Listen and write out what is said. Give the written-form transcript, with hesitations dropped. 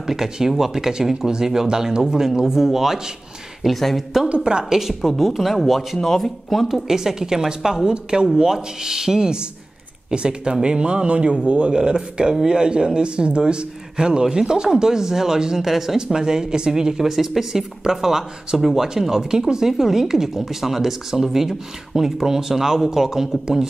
Aplicativo. O aplicativo inclusive é o da Lenovo, Lenovo Watch. Ele serve tanto para este produto, né, o Watch 9, quanto esse aqui que é mais parrudo, que é o Watch X. Esse aqui também, mano, onde eu vou, a galera fica viajando nesses dois relógios. Então são dois relógios interessantes, mas esse vídeo aqui vai ser específico para falar sobre o Watch 9, que inclusive o link de compra está na descrição do vídeo, um link promocional, vou colocar um cupom de